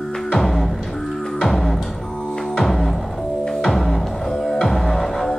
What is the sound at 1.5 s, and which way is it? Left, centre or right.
Music, centre.